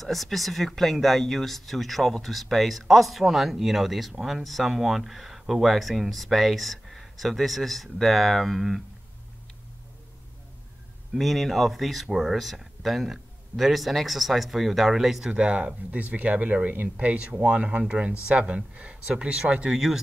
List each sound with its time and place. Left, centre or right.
0.0 s speech: centre
11.1 s speech: centre
15.3 s speech: centre